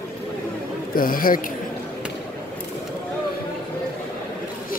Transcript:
The heck?